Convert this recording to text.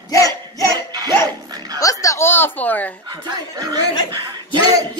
Yeah. What's the oil for? Yeah.